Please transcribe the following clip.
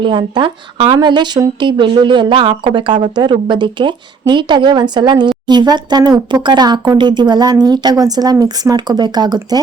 ಅಂತ. ಆಮೇಲೆ ಶುಂಠಿ ಬೆಳ್ಳುಳ್ಳಿ ಎಲ್ಲ ಹಾಕ್ಕೋಬೇಕಾಗುತ್ತೆ ರುಬ್ಬೋದಕ್ಕೆ. ನೀಟಾಗಿ ಒಂದ್ಸಲ ಇವಾಗ ತಾನೇ ಉಪ್ಪು ಖಾರ ಹಾಕೊಂಡಿದ್ದೀವಲ್ಲ, ನೀಟಾಗಿ ಒಂದ್ಸಲ ಮಿಕ್ಸ್ ಮಾಡ್ಕೋಬೇಕಾಗುತ್ತೆ.